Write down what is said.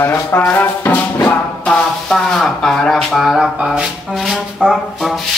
Para, pa, pa, pa, para, para, para, para, pa, pa.